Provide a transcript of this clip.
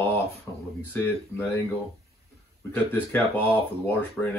Off. I don't know if you can see it from that angle. We cut this cap off with water spraying.